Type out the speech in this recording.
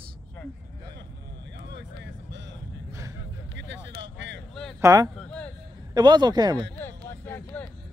Get that shit off camera. Huh? It was on camera.